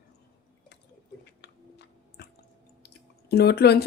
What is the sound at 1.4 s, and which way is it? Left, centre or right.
Squish, left.